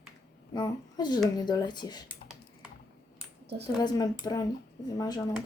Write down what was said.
No, chodź do mnie dolecisz. To wezmę broń wymarzoną.